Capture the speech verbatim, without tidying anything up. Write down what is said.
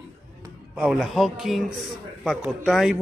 Paula Hawkins, Paco Taibo.